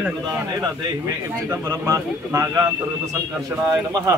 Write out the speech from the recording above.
ప్రదానేన దేహి మే చిదంబరమ్మ నాగాంతర్గత సంకర్షణాయ నమః.